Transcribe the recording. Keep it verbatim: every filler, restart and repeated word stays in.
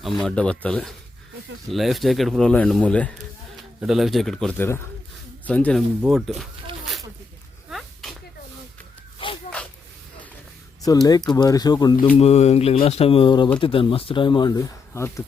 ಅಮ್ಮ ಅಡ್ಡ ಬತ್ತಲ್ಲ. Life jacket problem ಉಂಡು ಮೂಲೆ. ಅಡ್ಡ ಲೈಫ್ ಜಾಕೆಟ್ ಕೊಡ್ತಾರೆ. ಸಂಚನೆ boat. ಸೊ ಲೇಕ್ ಬಾರಿ ಶೋಕುಂಡು. ದುಂಬು ಎಂಕ್ಲೆಗ್ ಲಾಸ್ಟ್ ಟೈಮ್ ಅವರ ಬತ್ತಿತ್ತಾನೆ, ಮಸ್ತ್ ಟೈಮ್ ಆಂಡ್ ಆತ್.